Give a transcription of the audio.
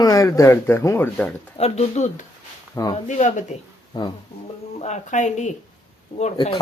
અડધા અડધા, હું અડધા અડધા? અડધું દૂધ. હા. દીવાબત્તી. હા. આ ખાંડી, ગોળ. એ. ખાંડી.